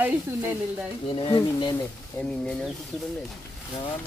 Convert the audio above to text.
Es su nene, el David. Viene mi nene, es mi nene el futuro nene. No.